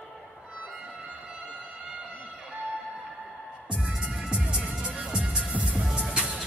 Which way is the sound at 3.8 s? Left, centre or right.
Centre.